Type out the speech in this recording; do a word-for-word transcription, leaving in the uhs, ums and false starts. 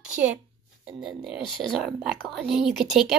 Okay, and then there's his arm back on, and you could take